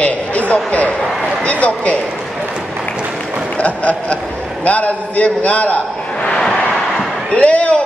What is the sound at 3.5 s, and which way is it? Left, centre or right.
A man's voice, left.